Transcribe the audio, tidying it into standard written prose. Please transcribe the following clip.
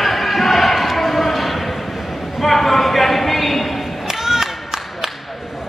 Come on, Tony, you gotta be mean.